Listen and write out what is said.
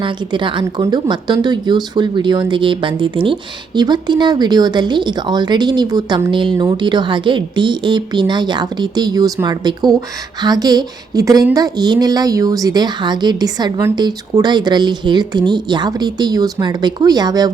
ಚೆನ್ನಾಗಿದ್ದೀರಾ ಅಂದ್ಕೊಂಡು ಮತ್ತೊಂದು ಯೂಸ್ಫುಲ್ ವಿಡಿಯೋಂದಿಗೆ ಬಂದಿದ್ದೀನಿ. ಇವತ್ತಿನ ವಿಡಿಯೋದಲ್ಲಿ ಈಗ ಆಲ್ರೆಡಿ ನೀವು ತಮ್ನೇಲ್ ನೋಡಿರೋ ಹಾಗೆ DAPನ ಯಾವ ರೀತಿ ಯೂಸ್ ಮಾಡಬೇಕು, ಹಾಗೆ ಇದರಿಂದ ಏನೆಲ್ಲ ಯೂಸ್ ಇದೆ, ಹಾಗೆ ಡಿಸ್ಅಡ್ವಾಂಟೇಜ್ ಕೂಡ ಇದರಲ್ಲಿ ಹೇಳ್ತೀನಿ, ಯಾವ ರೀತಿ ಯೂಸ್ ಮಾಡಬೇಕು, ಯಾವ್ಯಾವ.